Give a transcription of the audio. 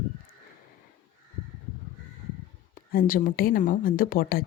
5 முட்டையை நம்ம வந்து போட்டாச்சு.